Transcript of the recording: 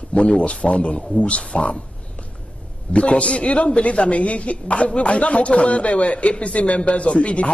Money was found on whose farm. Because so you don't believe that? I mean, we don't know whether they were APC members or PDP.